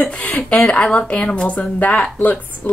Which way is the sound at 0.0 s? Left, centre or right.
Left.